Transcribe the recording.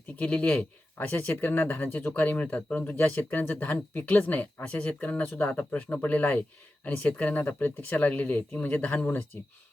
केलेली आहे अशा शेतकऱ्यांना धानाचे चुकारे मिळतात. परंतु ज्या शेतकऱ्यांचं धान पिकलंच नाही अशा शेतकऱ्यांना सुद्धा आता प्रश्न पडलेला आहे आणि शेतकऱ्यांना आता प्रतीक्षा लागलेली आहे ती म्हणजे धान बोनसची.